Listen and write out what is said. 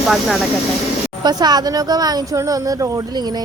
അപ്പൊ അത് നടക്കട്ടെ. അപ്പൊ സാധനമൊക്കെ വാങ്ങിച്ചുകൊണ്ട് വന്ന് റോഡിൽ ഇങ്ങനെ.